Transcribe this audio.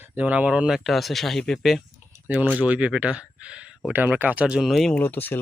যেমন আমার অন্য একটা আছে শাহি পেঁপে, যেমন ওই যে ওই পেঁপেটা, ওইটা আমরা কাঁচার জন্যই মূলত সেল।